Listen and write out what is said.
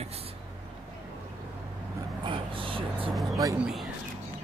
Next. Oh shit, something's biting me.